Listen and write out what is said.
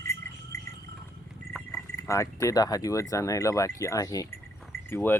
8 ते 10 दिवस जाणायला बाकी आहे. प्युअर.